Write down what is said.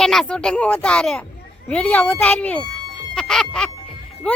એના શૂટિંગ ઉતારે, વિડીયો ઉતારવી.